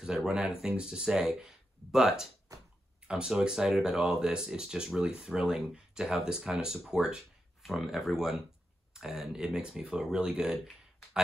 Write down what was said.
Because I run out of things to say, but I'm so excited about all this. It's just really thrilling to have this kind of support from everyone, and it makes me feel really good.